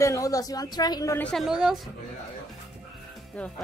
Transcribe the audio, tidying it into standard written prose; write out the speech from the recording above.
The noodles, you want to try Indonesian noodles? Tuh.